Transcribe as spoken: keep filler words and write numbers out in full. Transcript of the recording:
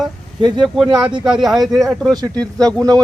हे जे कोणी अधिकारी आहेत, हे ॲट्रॉसिटीचा गुन्हा.